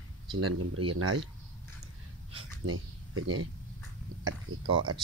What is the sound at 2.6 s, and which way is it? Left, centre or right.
Speech, right.